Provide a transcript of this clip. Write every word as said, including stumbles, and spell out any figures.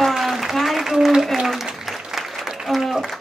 Харькову. Э, э,